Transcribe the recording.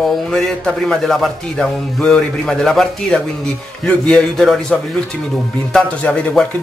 Un'oretta prima della partita, 2 ore prima della partita, quindi vi aiuterò a risolvere gli ultimi dubbi. Intanto se avete qualche